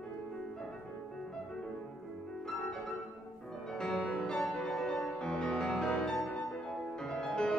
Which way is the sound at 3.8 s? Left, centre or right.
Centre.